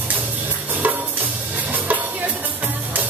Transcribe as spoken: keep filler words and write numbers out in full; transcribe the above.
Here to the front.